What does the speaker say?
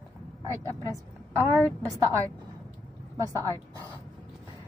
Art, basta art. Basta art.